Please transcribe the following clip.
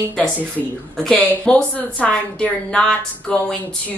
That's it for you, okay? Most of the time, they're not going to